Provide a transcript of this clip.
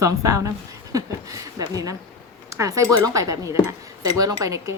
สองซาวนำ แบบนี้นำ ใส่บ๊วยลงไปแบบนี้นะคะ ใส่บ๊วยลงไปในแก้ว